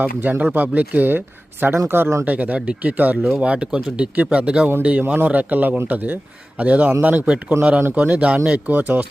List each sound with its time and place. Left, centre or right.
0.0 s speech: right
2.2 s speech: right
7.5 s speech: right
7.9 s speech: right